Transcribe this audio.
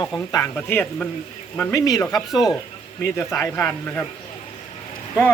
ของต่างประเทศมันไม่มีหรอกครับโซ่มีแต่สายพานนะครับ ก็